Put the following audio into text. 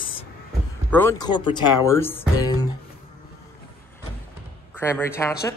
Rowan Corporate Towers in Cranberry Township.